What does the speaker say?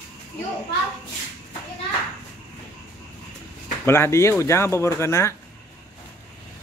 Yuk, Pal. Yuk, nak. Belah dieu Ujang bobor kena.